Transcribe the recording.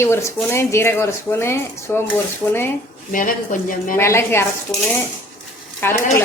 ஒரு ஸ்பூனு, ஜீரகம் ஒரு ஸ்பூனு, சோம்பு ஒரு ஸ்பூனு, மிளகு கொஞ்சம், மிளகு அரை ஸ்பூனு, கருவேப்பிலை.